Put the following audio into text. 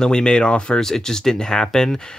Then we made offers, it just didn't happen.